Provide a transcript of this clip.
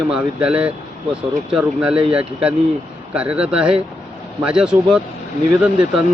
महाविद्यालय व सर्वोपचार रुग्णालय या ठिकाणी कार्यरत आहे. माझ्यासोबत निवेदन देताना.